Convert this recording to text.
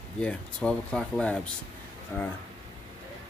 Yeah, 12 O'Clock Labs.